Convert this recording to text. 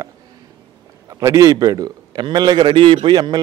Ready అయిపోయాడు. ఎమ్మెల్యేగా ready అయిపోయి ఎమ్మెల్యే.